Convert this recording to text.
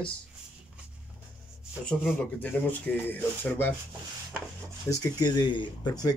Nosotros lo que tenemos que observar es que quede perfecto.